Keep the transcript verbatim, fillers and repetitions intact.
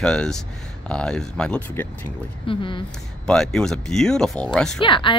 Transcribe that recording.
Because uh, it was, my lips were getting tingly. Mm-hmm. But it was a beautiful restaurant. Yeah, I.